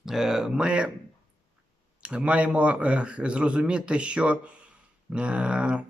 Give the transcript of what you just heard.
Ми маємо зрозуміти, що